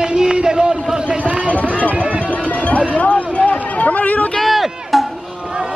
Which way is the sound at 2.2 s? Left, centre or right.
Left.